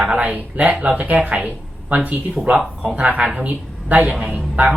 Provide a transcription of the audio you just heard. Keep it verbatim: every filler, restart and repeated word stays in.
อะไร และเราจะแก้ไขบัญชีที่ถูกล็อกของธนาคารไทยพาณิชย์ได้ยังไงตาม